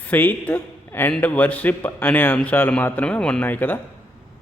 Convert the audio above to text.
Faith and worship అనే అంశాలు మాత్రమే ఉన్నాయి కదా.